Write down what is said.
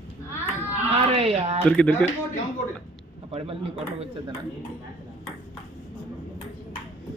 అరే యార్. దొరికి దొరికి. పడి మళ్ళీ నీ కోటలోకి వచ్చేద్దానా?